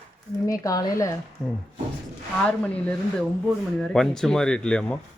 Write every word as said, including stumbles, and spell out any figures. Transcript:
இனிமே காலையில் ஆறு மணிலேருந்து ஒம்பது மணி வரைக்கும். பஞ்சு மாதிரி இட்லி அம்மா.